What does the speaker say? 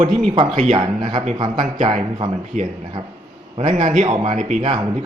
คนที่มีความขยันนะครับ มีความตั้งใจมีความหมั่นเพียรนะครับเพราะฉะนั้นงานที่ออกมาในปีหน้าของคุณที่